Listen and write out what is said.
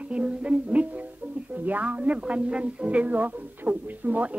Himlen midt i stjernevrimlen sidder to små.